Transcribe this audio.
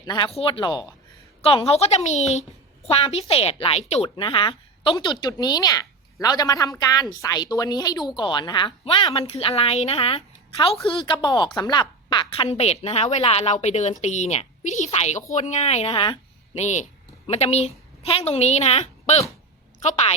นะคะโคตรหล่อ กล่องเขาก็จะมีความพิเศษหลายจุดนะคะ ตรงจุดจุดนี้เนี่ย เราจะมาทำการใส่ตัวนี้ให้ดูก่อนนะคะ ว่ามันคืออะไรนะคะเขาคือกระบอกสำหรับปักคันเบ็ดนะคะ เวลาเราไปเดินตีเนี่ย วิธีใส่ก็โคตรง่ายนะคะ นี่ มันจะมีแท่งตรงนี้นะคะปึ๊บเข้าไป